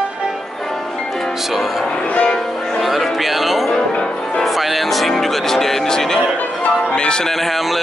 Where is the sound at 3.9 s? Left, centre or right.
Left.